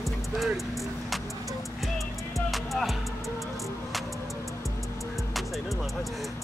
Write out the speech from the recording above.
30. This ain't nothing like high school.